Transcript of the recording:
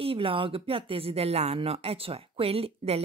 I vlog più attesi dell'anno, e cioè quelli delle